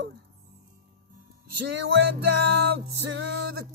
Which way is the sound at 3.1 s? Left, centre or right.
Right.